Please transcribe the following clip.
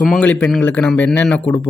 சுமங்கலி பெண்களுக்கு நம்ம என்னென்ன கொடுப்போம்?